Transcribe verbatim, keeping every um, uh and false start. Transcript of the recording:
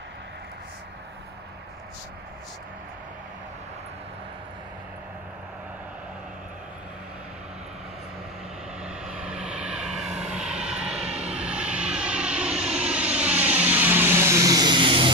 (no speech)